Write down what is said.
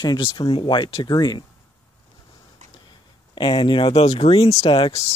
Changes from white to green. And, you know, those green stacks